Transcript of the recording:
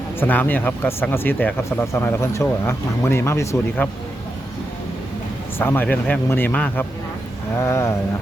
สนามเนี่ยครับก็สังกะสีแตกครับสำหรับสาวน้อยลำเพลินโชว์นะมามื้อนี้มาพิสูจน์อีกครับ สาวน้อยเพชรแพงมื้อนี้มาครับ นะ